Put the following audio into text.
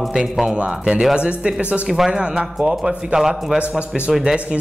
um tempão lá, entendeu? Às vezes tem pessoas que vai na Copa, fica lá, conversa com as pessoas 10, 15